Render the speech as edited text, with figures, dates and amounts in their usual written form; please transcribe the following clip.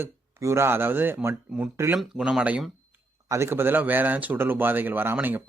பியூராக, அதாவது முற்றிலும் குணமடையும். அதுக்கு பதிலாக வேறு ஏதாச்சும் உடல் உபாதைகள் வராமல் நீங்கள்.